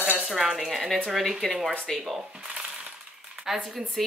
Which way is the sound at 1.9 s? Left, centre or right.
Centre.